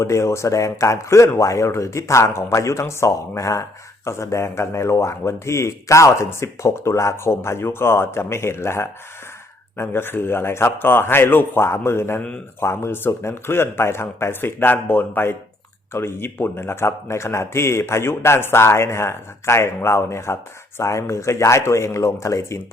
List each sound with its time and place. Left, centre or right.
0.0 s speech: left